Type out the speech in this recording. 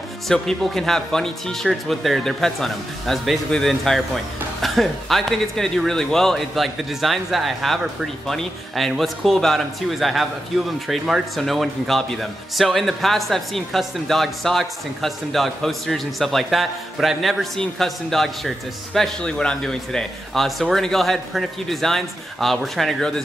So people can have funny t-shirts with their pets on them. That's basically the entire point. I think it's gonna do really well. It's like the designs that I have are pretty funny, and what's cool about them too is I have a few of them trademarked so no one can copy them. So in the past, I've seen custom dog socks and custom dog posters and stuff like that, but I've never seen custom dog shirts, especially what I'm doing today. So we're gonna go ahead and print a few designs. We're trying to grow this